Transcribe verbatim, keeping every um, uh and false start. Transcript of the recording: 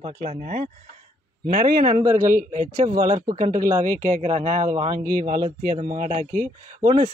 பார்க்கலாங்க. நிறைய நண்பர்கள் ஹெச்எஃப் வளர்ப்பு கன்றுகளாகவே கேட்குறாங்க. அதை வாங்கி வளர்த்தி அதை மாடாக்கி ஒன்று.